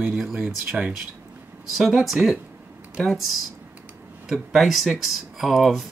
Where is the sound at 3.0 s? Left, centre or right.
Centre.